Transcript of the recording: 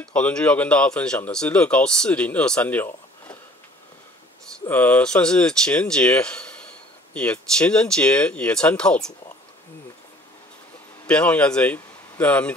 好，就要跟大家分享的是乐高40236啊，算是情人节野餐套组啊，编号应该是。